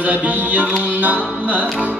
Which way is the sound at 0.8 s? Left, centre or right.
Right.